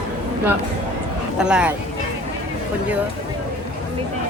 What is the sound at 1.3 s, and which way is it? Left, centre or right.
Speech, centre.